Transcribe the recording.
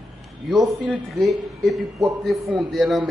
Yo filtre epi pwòpte fondè lanmè.